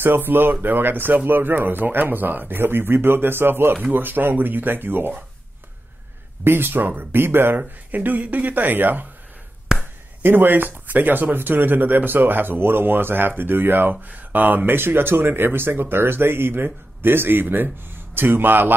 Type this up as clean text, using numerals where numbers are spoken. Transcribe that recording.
Self-love. I got the self-love journal. It's on Amazon to help you rebuild that self-love. You are stronger than you think you are. Be stronger. Be better. And do your thing, y'all. Anyways, thank y'all so much for tuning in to another episode. I have some one-on-ones I have to do, y'all. Make sure y'all tune in every single Thursday evening, this evening, to my live.